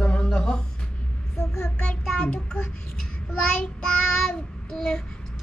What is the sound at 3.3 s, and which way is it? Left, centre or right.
Child singing, left.